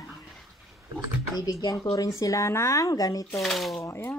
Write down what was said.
Bibigyan ko rin sila ng ganito. Ayan.